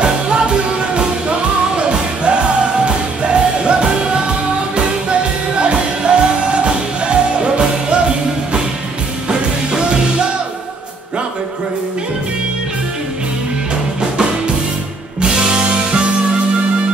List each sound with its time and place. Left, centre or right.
0.0 s music: right
9.3 s music: right
15.1 s music: right